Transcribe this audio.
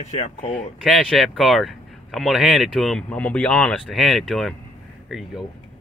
Cash App card. Cash App card. I'm going to hand it to him. I'm going to be honest and hand it to him. Here you go.